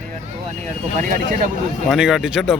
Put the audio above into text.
పని కట్టించే డబ్బులు. పని కట్టించే డబ్బు.